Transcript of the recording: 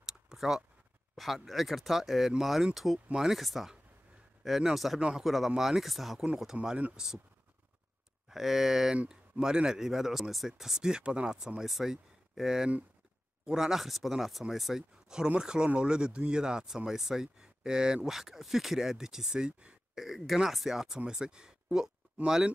Marka waxaa dhici karta maalintu maalin kasta, ninaan saaxiibna waxaan ku idhahdaa, maalin kasta ha ku noqoto maalin cusub, maalin aad cibaado samaysay, tasbiix badan aad samaysay, qur-aan akhris badan aad samaysay, horumar kaloo noolada dunyada aad samaysay, wax fikir aad dejisay, ganacsi aad samaysay, maalin.